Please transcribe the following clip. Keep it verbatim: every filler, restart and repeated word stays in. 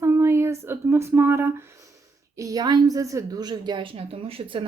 З від Мосмара. І я їм за це дуже вдячна, тому що це.